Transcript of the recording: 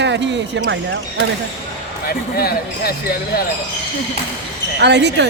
ร่ที่เชียงใหม่แล้วเอ้ยไม่ใช่ หมายถึงแพร่อะไรพี่แพร่เชื้อหรือแพร่อะไรเนี่ย อะไรที่เกิด